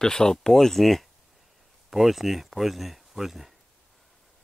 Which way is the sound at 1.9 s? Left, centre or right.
Centre.